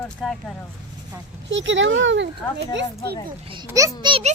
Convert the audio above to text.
काय करावं? इकडे मोबाईल दिसते तू, दिसते.